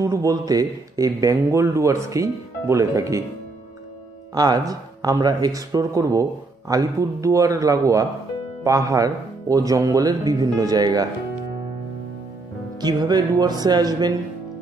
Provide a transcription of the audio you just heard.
Tour বলতে এই বেঙ্গল ডুয়ার্সকেই বলে থাকি। আজ আমরা এক্সপ্লোর করব আলিপুরদুয়ার লাগোয়া পাহাড় ও জঙ্গলের বিভিন্ন জায়গা। কিভাবে ডুয়ার্সে আসবেন?